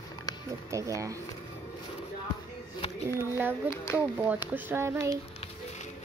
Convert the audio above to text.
देखते क्या है। लग तो बहुत कुछ रहा है भाई।